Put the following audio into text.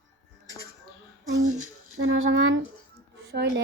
Ben o zaman şöyle.